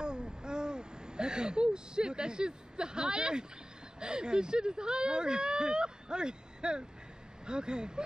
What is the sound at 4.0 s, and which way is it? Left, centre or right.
Speech, right.